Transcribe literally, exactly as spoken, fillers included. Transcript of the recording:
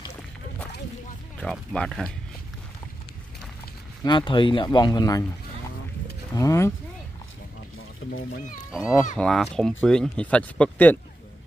ចប់បាត់ហើយណាត្រីអ្នកបងសំណាញ់ហើយ បងអត់បងអត់ទៅមកមិញ អូឡាធំពេកហើយសាច់ស្ពឹកទៀត។